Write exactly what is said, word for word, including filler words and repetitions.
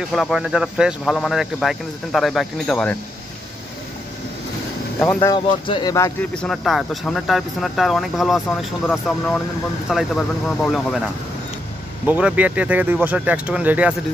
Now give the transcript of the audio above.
খোলা পড়ে না। যারা ফ্রেশ ভালো মানের একটি বাইক কিনতে চাচ্ছেন তারা এই বাইকটি নিতে পারেন। এখন দেখাবো হচ্ছে এই বাইকটির পিছনের টায়ার। তো সামনের টায়ার পিছনের টায়ার অনেক ভালো আছে, অনেক সুন্দর আছে, আপনারা অনেকদিন পর্যন্ত চালাইতে পারবেন, কোনো প্রবলেম হবে না। বগুড়া বিআরটিএ থেকে দুই বছর tax token ready আছে।